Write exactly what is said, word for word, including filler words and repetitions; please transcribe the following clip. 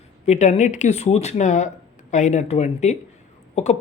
వీటన్నిటికీ సూచన అయినటువంటి ఒక.